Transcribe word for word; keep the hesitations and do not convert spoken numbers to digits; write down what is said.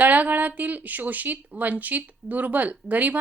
तळागाळातील शोषित, वंचित, दुर्बल, गरिबांना.